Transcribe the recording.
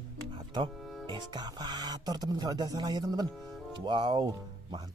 Atau eskavator teman kalau tidak salah ya teman-teman. Wow, mantap.